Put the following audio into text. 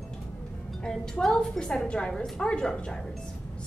And 12% of drivers are drunk drivers.